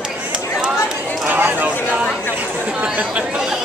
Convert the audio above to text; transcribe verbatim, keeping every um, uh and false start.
No, no.